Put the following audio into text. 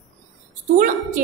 સ્થૂળ.